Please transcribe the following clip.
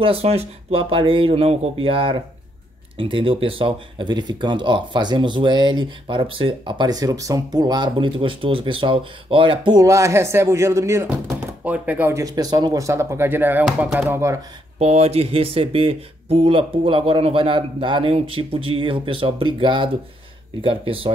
Configurações do aparelho, não copiar. Entendeu, pessoal? Verificando, ó, fazemos o L para aparecer a opção pular, bonito, gostoso, pessoal. Olha, pular, recebe o dinheiro do menino. Pode pegar o dinheiro, pessoal não gostar da pancadinha, é um pancadão agora. Pode receber, pula, pula, agora não vai dar nenhum tipo de erro, pessoal. Obrigado, obrigado, pessoal.